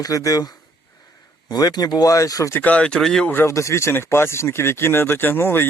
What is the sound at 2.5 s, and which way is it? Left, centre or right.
Speech, centre.